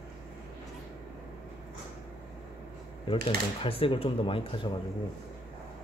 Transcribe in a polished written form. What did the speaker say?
이럴 때는 좀 갈색을 좀 더 많이 타셔가지고.